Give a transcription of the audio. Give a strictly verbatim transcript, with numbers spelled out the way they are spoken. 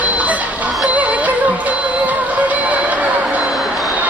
แม่เป็นลูกที่เมีย